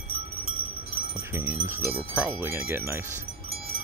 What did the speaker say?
Which means that we're probably going to get nice.